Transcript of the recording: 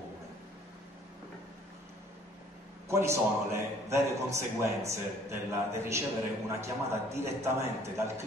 Quali sono le vere conseguenze del ricevere una chiamata direttamente dal